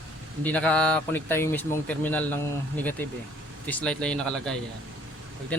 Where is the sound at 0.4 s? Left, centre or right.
Centre.